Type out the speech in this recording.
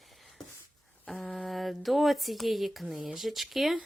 До цієї книжечки.